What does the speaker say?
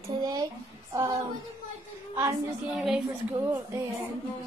Today, I'm just getting ready for school and.